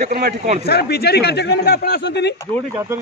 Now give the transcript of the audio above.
କାର୍ଯ୍ୟକ୍ରମ ଏଠି କଣ? ସାର୍, ବିଜେଡି କାର୍ଯ୍ୟକ୍ରମଟା ଆପଣ ଆସନ୍ତିନି। ଯୋଉଠି।